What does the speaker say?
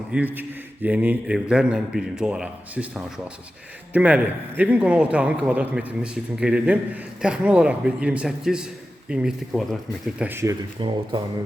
İlk yeni evlərlə birinci olaraq siz tanış olasınız. Deməli, evin qonaq otağının kvadrat metrini sizin üçün qeyd edim. Təxmini olaraq bir 28-27 kvadrat metr təşkil edir qonaq otağının.